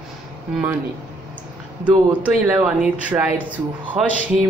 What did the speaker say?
money. Though Toyin Lawani tried to hush him.